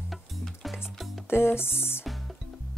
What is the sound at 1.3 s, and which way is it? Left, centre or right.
Speech, left.